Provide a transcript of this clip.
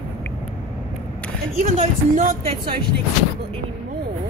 And even though it's not that socially acceptable anymore,